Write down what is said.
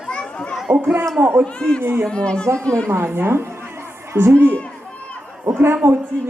Окремо оцінюємо заклинання. Журі. Окремо оцінюємо.